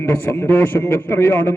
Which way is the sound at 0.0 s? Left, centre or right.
Left.